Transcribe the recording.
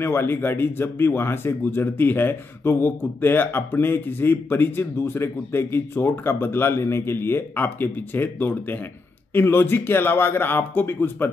वाली गाड़ी जब भी वहां से गुजरती है तो वो कुत्ते अपने किसी परिचित दूसरे कुत्ते की चोट का बदला लेने के लिए आपके पीछे दौड़ते हैं। इन लॉजिक के अलावा अगर आपको भी कुछ पता